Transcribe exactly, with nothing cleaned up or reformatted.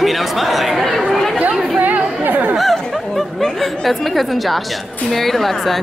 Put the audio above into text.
I mean, I was smiling. That's my cousin Josh. Yeah. He married Alexa.